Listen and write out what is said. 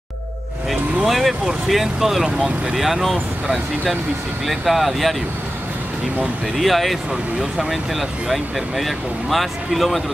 El 9% de los monterianos transita en bicicleta a diario y Montería es orgullosamente la ciudad intermedia con más kilómetros.